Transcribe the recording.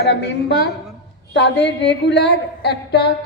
Member, তাদের regular একটা।